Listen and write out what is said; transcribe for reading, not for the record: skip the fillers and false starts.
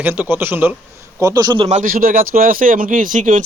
দেখেন তো কত সুন্দর, কত সুন্দর মাল্টি সুতার কাজ করা আছে, এমনকি সিকোয়েন্স।